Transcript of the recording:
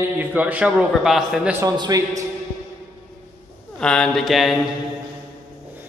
You've got shower over bath in this ensuite, and again,